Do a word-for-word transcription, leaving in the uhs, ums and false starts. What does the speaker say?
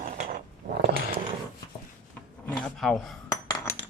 นี่ครับเพลา